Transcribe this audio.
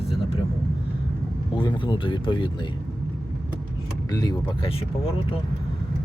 Напряму. Увімкнути відповідний лівий показчик повороту.